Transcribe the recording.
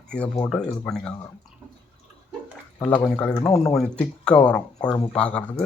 இதை போட்டு இது பண்ணிக்கோங்க. நல்லா கொஞ்சம் கலக்கணும், இன்னும் கொஞ்சம் திக்காக வரும் குழம்பு பார்க்குறதுக்கு.